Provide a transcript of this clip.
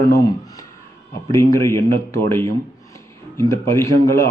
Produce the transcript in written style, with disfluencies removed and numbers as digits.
அப்படிங்கிற எண்ணத்தோடையும் இந்த பதிகங்களை.